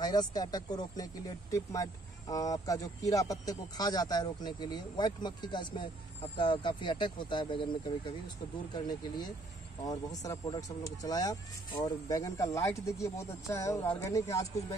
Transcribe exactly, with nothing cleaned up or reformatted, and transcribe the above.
Virus का attack को रोकने के लिए, टिप माइट आपका जो कीड़ा पत्ते को खा जाता है रोकने के लिए, व्हाइट मक्खी का इसमें आपका काफ़ी अटैक होता है बैगन में कभी कभी, उसको दूर करने के लिए और बहुत सारा प्रोडक्ट्स हम लोग चलाया। और बैगन का लाइट देखिए बहुत अच्छा है और ऑर्गेनिक है। आज कुछ।